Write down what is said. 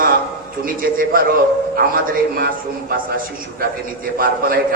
তুমি যেতে পারো, আমাদের এই মাসুম বাচ্চা শিশুটাকে নিতে পারবে না। এটা।